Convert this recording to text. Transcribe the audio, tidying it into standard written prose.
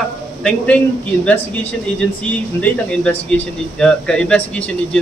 Teng teng ki investigation agency, ym dei tang ka investigation agency.